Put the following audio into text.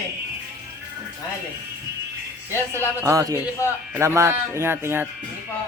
Mahal eh. Sir, salamat sa Oh, sige. pagbili po. Salamat. Ingat, ingat. Sige po.